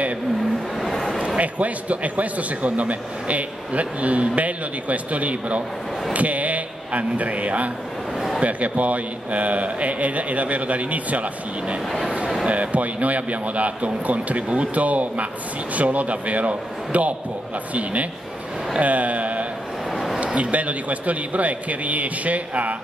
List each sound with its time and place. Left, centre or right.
0.7 s a sound: centre
1.2 s a man's voice: right
12.4 s a man's voice: right
18.8 s a man's voice: right